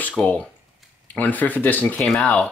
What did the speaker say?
School when 5th edition came out.